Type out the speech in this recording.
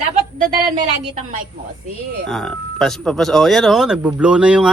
Dapat dadalan me lagi itang mic mu kasi. Pas, oh, yan oh, nagbo-blow na yung